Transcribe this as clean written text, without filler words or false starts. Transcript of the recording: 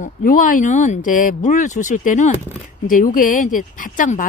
요 아이는 이제 물 주실 때는 이제 요게 이제 바짝